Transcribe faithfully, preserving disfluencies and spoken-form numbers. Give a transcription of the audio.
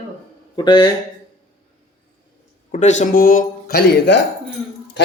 कुठे आहे? कुठे आहे शंभू? खाली आहे का?